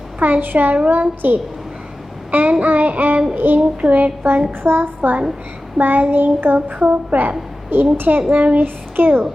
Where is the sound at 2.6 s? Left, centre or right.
Right.